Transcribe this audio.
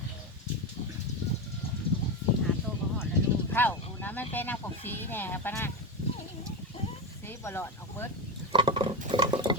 สี่หาโตก็หอดแล้วลูก เข้ากูนะมันเป็นน้ำของสีแน่ปะนะ สีบลอดออกเบิด